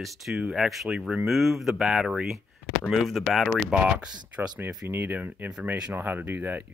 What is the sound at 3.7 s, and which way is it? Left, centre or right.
Speech, centre.